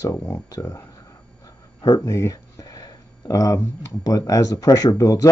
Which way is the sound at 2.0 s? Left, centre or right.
Left.